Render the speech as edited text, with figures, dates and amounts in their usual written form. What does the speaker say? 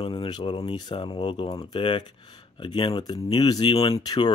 And then there's a little Nissan logo on the back. Again, with the New Zealand Tourer.